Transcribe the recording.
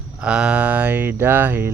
Ay dahil.